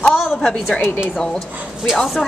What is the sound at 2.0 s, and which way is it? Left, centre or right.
Speech, centre.